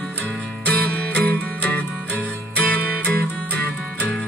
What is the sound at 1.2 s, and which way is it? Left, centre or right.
Music, left.